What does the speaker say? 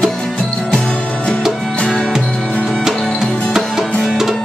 (no speech)